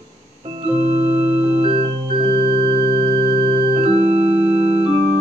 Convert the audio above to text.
(no speech)